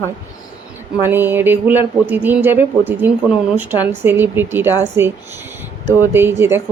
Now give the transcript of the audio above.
হয়, মানে রেগুলার প্রতিদিন যাবে, প্রতিদিন কোনো অনুষ্ঠান, সেলিব্রিটিরা আসে। তো এই যে দেখো।